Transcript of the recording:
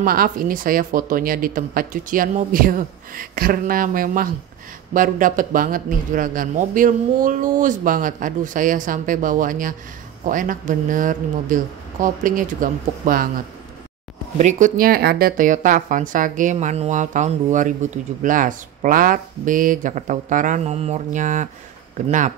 Maaf, ini saya fotonya di tempat cucian mobil karena memang baru dapet banget nih juragan. Mobil mulus banget. Aduh, saya sampai bawanya kok enak bener nih mobil. Koplingnya juga empuk banget. Berikutnya ada Toyota Avanza G manual tahun 2017, plat B Jakarta Utara, nomornya genap.